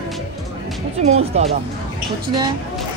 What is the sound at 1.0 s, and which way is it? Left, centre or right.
Speech, centre.